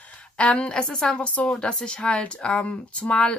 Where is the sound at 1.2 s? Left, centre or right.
Left.